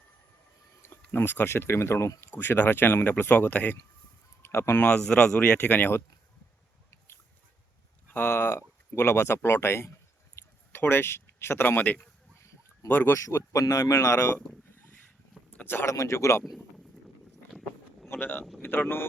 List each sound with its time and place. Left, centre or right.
0.8 s speech: left
4.4 s speech: left
4.9 s speech: centre
5.5 s speech: left
8.1 s speech: left
12.4 s a sound: left
12.9 s speech: left
13.1 s speech: left
15.5 s speech: left
16.4 s speech: centre
18.0 s vehicle: left
18.6 s speech: left